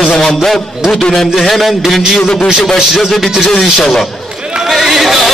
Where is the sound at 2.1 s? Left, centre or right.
Centre.